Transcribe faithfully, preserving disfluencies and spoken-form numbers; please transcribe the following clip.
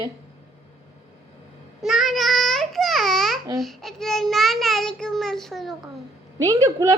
நான் நான் அழுக்கு சொல்லுவாங்க. நீங்கள் குல.